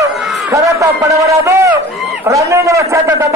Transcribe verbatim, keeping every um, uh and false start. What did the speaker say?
కరత పడవరాదు. Running చేత.